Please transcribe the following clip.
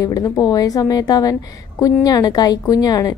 ഇവിടുന്ന് പോയ സമയത്ത് അവൻ കുഞ്ഞാണ്, കൈക്കുഞ്ഞാണ്.